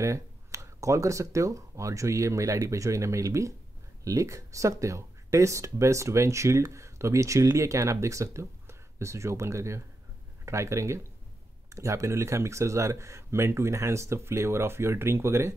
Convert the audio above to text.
Call कर सकते हो और जो ये मेल आईडी पे जो इन्हें मेल भी लिख सकते हो। Test best when chilled, तो अब ये चिल्ड ही है कैन आप देख सकते हो। इसे जो ओपन करके ट्राई करेंगे, यहाँ पे इन्होंने लिखा है mixers are meant to enhance the flavour of your drink वगैरह।